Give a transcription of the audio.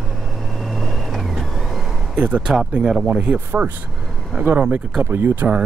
Is the top thing that I want to hit first. I'm going to make a couple of U-turns.